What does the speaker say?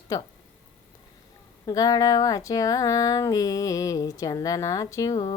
Stop. गाढवाच्या अंगी चंदनाची.